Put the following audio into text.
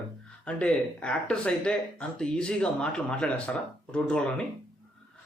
అంటే యాక్టర్స్ అయితే అంత ఈజీగా మాటలు మాట్లాడేస్తారా రోడ్ రోలర్ అని?